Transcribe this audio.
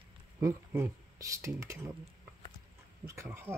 Ooh, ooh, steam came up. It was kind of hot.